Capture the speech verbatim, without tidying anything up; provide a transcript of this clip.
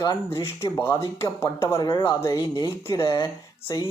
கண் திருஷ்டி பாதிக்கப்பட்டவர்கள் அதை நீக்கிட செய்ய.